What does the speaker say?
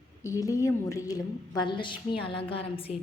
எளிய முறையிலும் வரலட்சுமி அலங்காரம் செய்து.